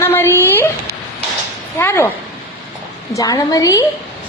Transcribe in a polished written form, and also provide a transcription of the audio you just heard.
ಮರಿ ಯಾರು? ಜಾಣಮರಿ.